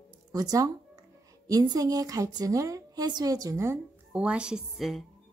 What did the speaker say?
우정, 인생의 갈증을 해소해주는 오아시스.